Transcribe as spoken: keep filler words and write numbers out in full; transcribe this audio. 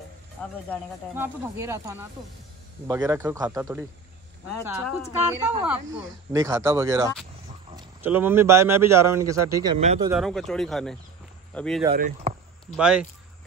अब जाने का टाइम। वहाँ पे भगेरा था ना तो। बगैरा क्यों खाता थोड़ी। अच्छा, कुछ करता हो आपको? नहीं खाता वगैरह। चलो मम्मी बाय, मैं भी जा रहा हूँ इनके साथ, ठीक है। मैं तो जा रहा हूँ कचौड़ी खाने, अब ये जा रहे हैं, बाय।